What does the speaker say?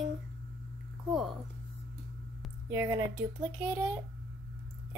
Cool. You're gonna duplicate it.